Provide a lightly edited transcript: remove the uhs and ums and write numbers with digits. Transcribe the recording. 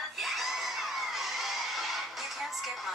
You can't skip.